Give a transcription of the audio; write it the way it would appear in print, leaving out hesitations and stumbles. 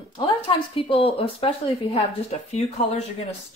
A lot of times people, especially if you have just a few colors you're going to